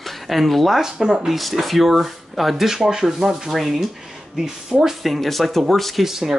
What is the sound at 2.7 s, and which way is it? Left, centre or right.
A man's voice, centre.